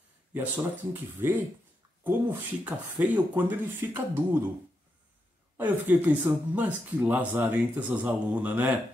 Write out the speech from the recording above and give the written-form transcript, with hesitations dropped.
E a senhora tem que ver como fica feio quando ele fica duro. Aí eu fiquei pensando, mas que lazarenta essas alunas, né?